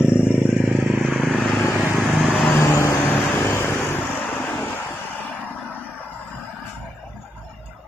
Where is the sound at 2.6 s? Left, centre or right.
Left.